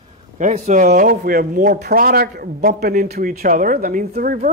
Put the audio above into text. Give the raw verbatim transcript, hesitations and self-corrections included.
Okay, so if we have more product bumping into each other, that means the reverse.